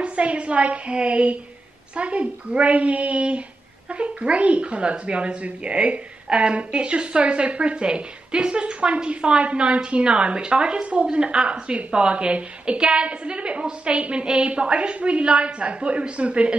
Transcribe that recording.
Say it's like a grey colour, to be honest with you. It's just so, so pretty. This was $25.99, which I just thought was an absolute bargain. Again, it's a little bit more statement-y, but I just really liked it. I thought it was something a